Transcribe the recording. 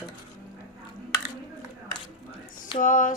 Sauce.